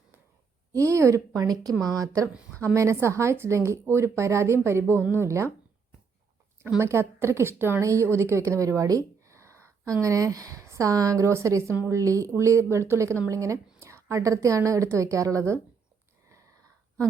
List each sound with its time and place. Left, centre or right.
0.7 s a woman's voice: right
2.6 s a woman's voice: right
6.7 s a woman's voice: right